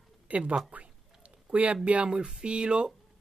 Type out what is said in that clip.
E va qui. Qui abbiamo il filo.